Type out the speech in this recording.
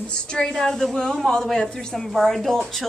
Straight out of the womb all the way up through some of our adult children.